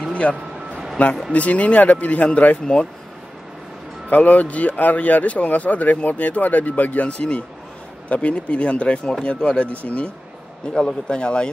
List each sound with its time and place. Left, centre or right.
0.1 s a sound: left
1.0 s speech: left
4.1 s speech: left
7.1 s speech: left